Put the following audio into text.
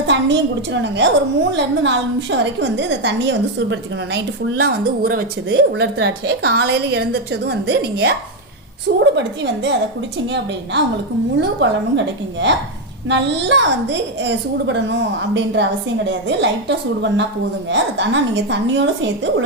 தண்ணியும் குடிச்சிடணுங்க. ஒரு 3லேருந்து 4 நிமிஷம் வரைக்கும் வந்து இந்த தண்ணியை வந்து சூடுபடுத்திக்கணும். நைட்டு ஃபுல்லாக வந்து ஊற வச்சது உலர் திராட்சையை காலையில் எழுந்திரிச்சதும் வந்து நீங்கள் சூடுபடுத்தி வந்து அதை குடிச்சிங்க அப்படின்னா உங்களுக்கு முழு பலனும் கிடைக்குங்க. நல்லா வந்து சூடுபடணும் அப்படின்ற அவசியம் கிடையாது. லைட்டாக சூடு பண்ணால் போதுங்க. ஆனால் நீங்கள் தண்ணியோடு சேர்த்து உலர்